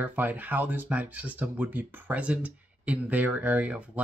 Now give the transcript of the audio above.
Clarified how this magic system would be present in their area of life.